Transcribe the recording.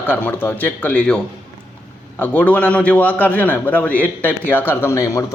આકાર મળતો આવે. ચેક કરી લેજો, આ ગોડવાનાનો જેવો આકાર છે ને, બરાબર છે, એ જ ટાઈપથી આકાર તમને અહીં મળતો.